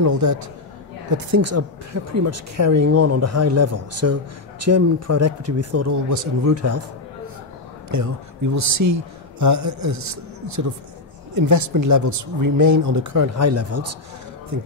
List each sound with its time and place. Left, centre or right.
0.0 s speech: right
7.9 s speech: right